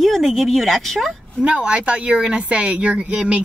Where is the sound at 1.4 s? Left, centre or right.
Centre.